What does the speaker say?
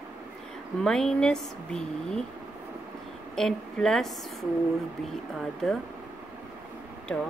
Minus b and plus 4b are the top.